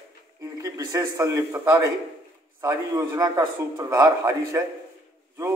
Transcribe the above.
इनकी विशेष संलिप्तता रही। सारी योजना का सूत्रधार हारिस है, जो।